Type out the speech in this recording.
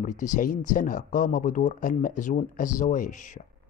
90 سنة قام بدور المأذون الزواج.